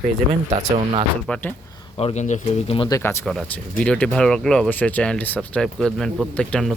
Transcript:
পেয়ে যাবেন। তাছাড়া অন্য আঁচল পাটে অর্গেঞ্জা ফেব্রিকের মধ্যে কাজ করা আছে। ভিডিওটি ভালো লাগলে অবশ্যই চ্যানেলটি সাবস্ক্রাইব করে দেবেন। প্রত্যেকটা।